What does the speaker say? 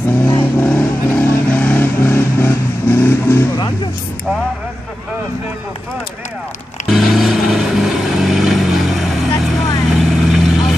Well done, Justin. All right, that's the first sample through now. That's mine.